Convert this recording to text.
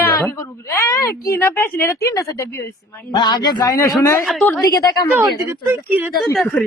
কি না পেয়েছি, এটা তিনটা চারটা বিয়ে হয়েছে। ভাই, আগে যাই না শুনে। তোর দিকে দেখ, আমার দিকে তুই কি রে, তুই দেখ।